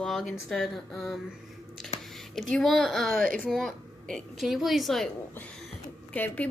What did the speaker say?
Vlog instead. If you want, can you please, like, okay, people.